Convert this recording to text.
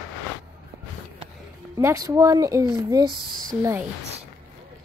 Next one is this knight.